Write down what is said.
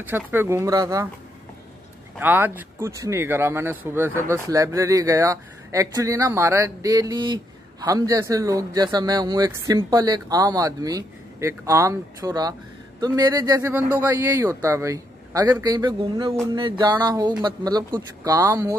छत पे घूम रहा था, आज कुछ नहीं करा मैंने सुबह से, बस लाइब्रेरी गया। एक्चुअली ना हमारा डेली, हम जैसे लोग, जैसा मैं हूँ एक सिंपल एक आम आदमी, एक आम छोरा, तो मेरे जैसे बंदों का यही होता है भाई। अगर कहीं पे घूमने वूमने जाना हो, मतलब कुछ काम हो।